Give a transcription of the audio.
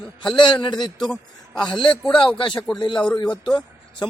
ಹಲ್ಲೆ ನಡೆದಿತ್ತು. ಆ ಹಲ್ಲೆ ಕೂಡ ಅವಕಾಶ ಕೊಡಲಿಲ್ಲ ಅವರು ಇವತ್ತು.